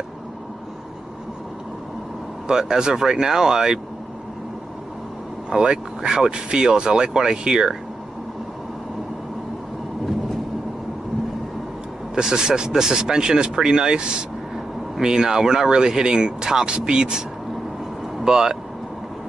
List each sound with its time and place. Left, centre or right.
2.4 s speech: centre
5.5 s speech: centre
12.2 s speech: centre
18.2 s speech: centre